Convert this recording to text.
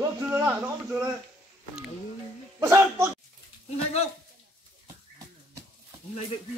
Hung lai bo. Hung lai bo.